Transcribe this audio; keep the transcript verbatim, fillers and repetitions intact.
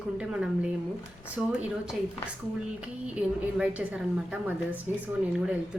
ఉంటే మనం లేము. సో ఈరోజు చైత్విక్ స్కూల్కి ఇన్వైట్ చేశారనమాట మదర్స్ని. సో నేను కూడా వెళ్తున్నాను.